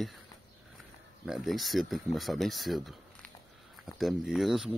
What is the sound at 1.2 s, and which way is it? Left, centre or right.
Speech, centre.